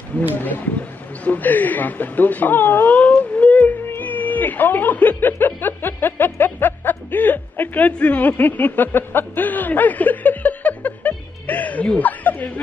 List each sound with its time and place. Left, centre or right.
1.2 s speech: left
12.0 s chuckle: left